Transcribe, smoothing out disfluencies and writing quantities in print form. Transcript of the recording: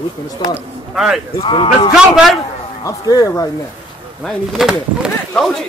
We finna start. All right. Let's go, baby. I'm scared right now. And I ain't even in there. Told you.